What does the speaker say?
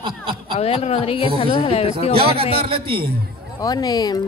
Audel Rodríguez, saludos a la de vestido verde. Ya va a cantar, Leti. One.